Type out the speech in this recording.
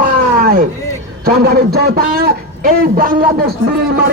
সংগ্রামী জনতা, এই বাংলাদেশ বিনির্মাণে।